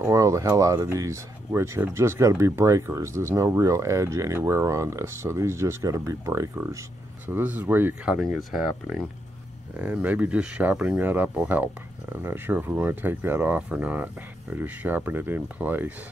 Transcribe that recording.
Oil the hell out of these, which have just got to be breakers. There's no real edge anywhere on this, so these just got to be breakers. So this is where your cutting is happening, and maybe just sharpening that up will help. I'm not sure if we want to take that off or not, or just sharpen it in place.